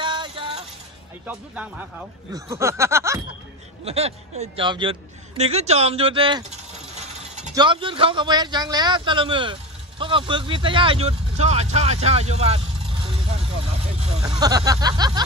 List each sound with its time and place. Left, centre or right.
0.0 s music: centre
1.2 s speech: centre
2.3 s a sound: centre
3.8 s a man's voice: right
7.5 s a man's voice: centre
13.0 s vehicle: right